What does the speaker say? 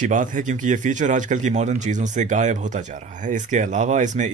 बात है क्योंकि ये फीचर आजकल की मॉडर्न चीजों से गायब होता जा रहा है। इसके अलावा इसमें।